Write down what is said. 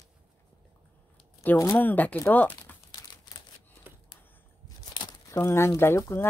って思うんだけど、そんなんじゃよくな